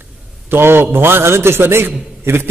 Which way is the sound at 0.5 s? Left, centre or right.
Right.